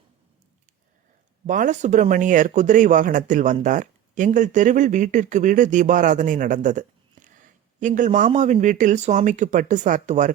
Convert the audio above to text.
பாலசுப்பிரமணியர் குதிரை வாகனத்தில் வந்தார். எங்கள் தெருவில் வீட்டிற்கு வீடு தீபாராதனை நடந்தது. எங்கள் மாமாவின் வீட்டில் சுவாமிக்கு பட்டு சார்த்துவார்கள்.